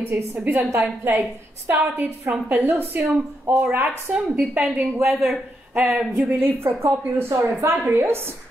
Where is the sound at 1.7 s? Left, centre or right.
Right.